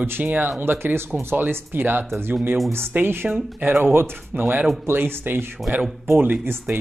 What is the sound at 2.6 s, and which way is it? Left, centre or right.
Speech, right.